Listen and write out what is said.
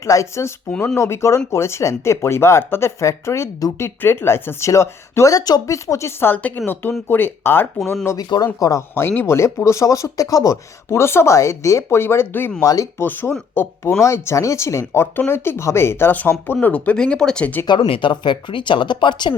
Licence পুনর্নবীকরণ করেছিলেন দে পরিবার। তাদের ফ্যাক্টরির দুটি ট্রেড লাইসেন্স ছিল। 2024-25 সাল থেকে নতুন করে আর পুনর্নবীকরণ করা হয়নি বলে পুরসভা সূত্রে খবর। পুরসভায় দে পরিবারের দুই মালিক প্রসূন ও প্রণয় জানিয়েছিলেন, অর্থনৈতিকভাবে তারা সম্পূর্ণরূপে ভেঙে পড়েছে, যে কারণে তারা ফ্যাক্টরি চালাতে পারছেন।